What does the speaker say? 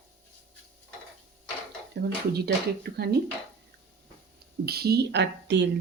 এখন সুজিটাকে একটুখানি ঘি আর তেল।